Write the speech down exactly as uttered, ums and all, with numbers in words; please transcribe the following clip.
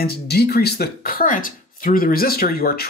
And decrease the current through the resistor, you are